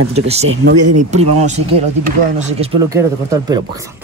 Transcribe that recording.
Yo qué sé, novia de mi prima, no sé qué, lo típico de no sé qué es peluquero, te corta el pelo. Porque